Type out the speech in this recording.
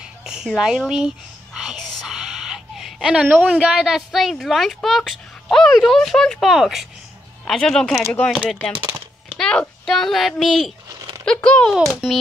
Slyly, I sigh. And a knowing guy that says Lunchbox. Oh, don't Lunchbox. I just don't care. They're going with them. Now, don't let me. Let go. Me.